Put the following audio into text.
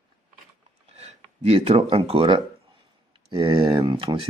Dietro ancora, come si